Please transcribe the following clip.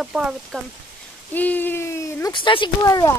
Паводком. И, ну, кстати говоря,